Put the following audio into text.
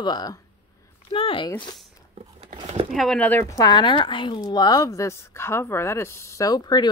Nice. We have another planner. I love this cover. That is so pretty.